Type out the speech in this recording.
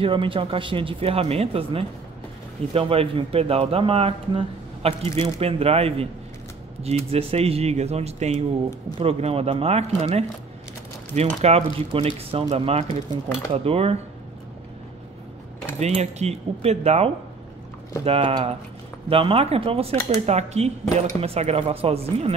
Geralmente é uma caixinha de ferramentas, né? Então vai vir um pedal da máquina. Aqui vem um pendrive de 16 GB, onde tem o programa da máquina, né? Vem um cabo de conexão da máquina com o computador. Vem aqui o pedal da máquina para você apertar aqui e ela começar a gravar sozinha, né?